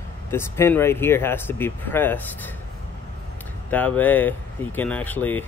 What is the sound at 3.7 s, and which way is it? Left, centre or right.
Speech, centre.